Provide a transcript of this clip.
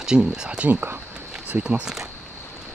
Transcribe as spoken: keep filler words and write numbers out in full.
はちにんです。はちにんか。空いてますね。